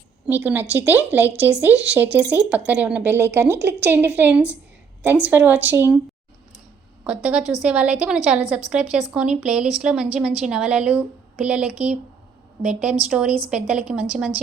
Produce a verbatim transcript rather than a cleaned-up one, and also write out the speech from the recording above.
మీకు నచ్చితే లైక్ చేసి, షేర్ చేసి, పక్కనే ఉన్న బెల్ ఐకాన్ని క్లిక్ చేయండి friends. Thanks for watching. కొత్తగా చూసే వాళ్ళైతే మన ఛానల్ సబ్స్క్రైబ్ చేసుకొని ప్లేలిస్ట్లో మంచి మంచి నవలలు, పిల్లలకి bed time stories, పెద్దలకి మంచి మంచి.